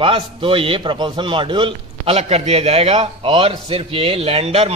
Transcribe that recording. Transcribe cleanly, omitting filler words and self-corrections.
पास, तो ये propulsion module अलग कर दिया जाएगा और सिर्फ ये लैंडर।